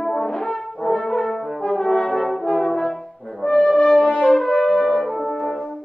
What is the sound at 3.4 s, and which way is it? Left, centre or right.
French horn, left.